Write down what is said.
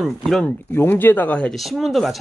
이런 용지에다가 해야지. 신문도 마찬가지.